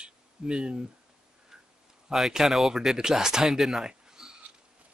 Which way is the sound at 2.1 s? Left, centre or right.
Centre.